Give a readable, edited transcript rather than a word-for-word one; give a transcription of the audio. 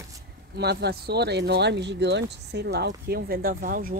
Uma vassoura enorme, gigante, sei lá o que, um vendaval junto.